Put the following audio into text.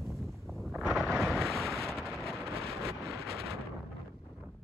(no speech)